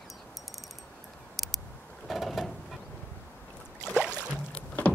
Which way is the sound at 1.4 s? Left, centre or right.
Centre.